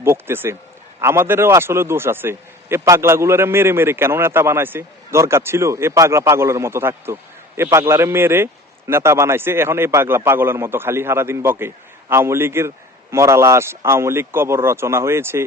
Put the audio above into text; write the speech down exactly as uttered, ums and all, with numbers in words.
বকতেছে। আমাদেরও আসলে দোষ আছে। এ পাগলাগুলোরে মেরে মেরে কেন নেতা বানাইছে? দরকার ছিল? এ পাগলা পাগলের মতো থাকতো। এ পাগলারে মেরে নেতা বানাইছে, এখন এ পাগলা পাগলের মতো খালি সারাদিন বকে। আওয়ামী লীগের মরা লাশ, আওয়ামী লীগ কবর রচনা হয়েছে।